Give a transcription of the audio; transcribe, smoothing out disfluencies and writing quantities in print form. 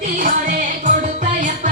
കൊടുത്തയപ്പ.